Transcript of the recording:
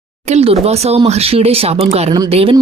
ഒരിക്കൽ ദുർവാസാവ് മഹർഷിയുടെ ശാപം കാരണം.